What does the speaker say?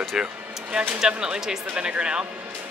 Too. Yeah, I can definitely taste the vinegar now.